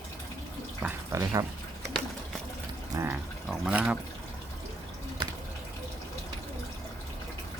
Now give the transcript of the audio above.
ไปเลยครับ ออกมาแล้วครับ